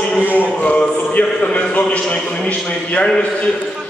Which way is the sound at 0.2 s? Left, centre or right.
Right.